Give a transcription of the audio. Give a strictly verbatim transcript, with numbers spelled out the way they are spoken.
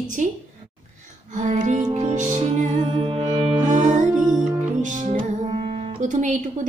দিচ্ছি। হরে কৃষ্ণ হরে কৃষ্ণ, প্রথমে এইটুকু।